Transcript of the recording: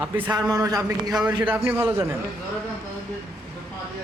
আপনি স্যার মানুষ, আপনি কি খাবেন সেটা আপনি ভালো জানেন।